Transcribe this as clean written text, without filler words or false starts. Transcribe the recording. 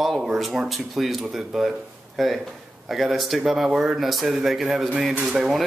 Followers weren't too pleased with it, but hey, I gotta stick by my word, and I said that they could have as many inches as they wanted.